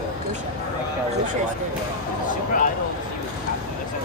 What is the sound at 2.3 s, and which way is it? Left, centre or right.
Speech, left.